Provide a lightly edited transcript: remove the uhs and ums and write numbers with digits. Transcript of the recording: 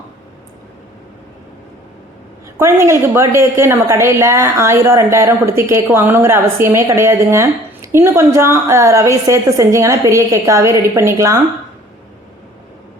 குழந்தைங்களுக்கு பர்த்டேக்கு நம்ம கடையில் 1000 2000 கொடுத்து கேக் வாங்கணுங்கிற அவசியமே கிடையாதுங்க. இன்னும் கொஞ்சம் ரவையை சேர்த்து செஞ்சிங்கன்னா பெரிய கேக்காகவே ரெடி பண்ணிக்கலாம்.